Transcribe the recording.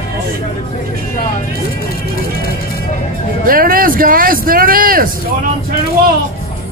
There it is, guys. There it is. Going on China Wall.